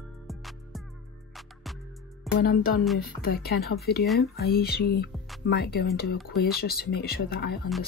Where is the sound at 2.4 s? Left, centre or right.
Left.